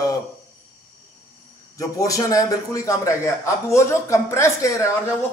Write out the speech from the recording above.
जो पोर्शन है बिल्कुल ही कम रह गया। अब वो जो कंप्रेस्ड एयर है और जब वो